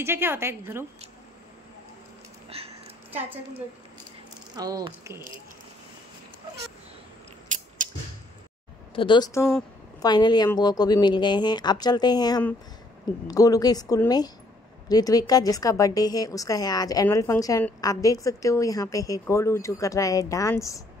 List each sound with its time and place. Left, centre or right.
0.0 s a woman's voice: centre
2.5 s speech: right
3.1 s a woman's voice: centre
4.6 s a woman's voice: centre
8.9 s a woman's voice: centre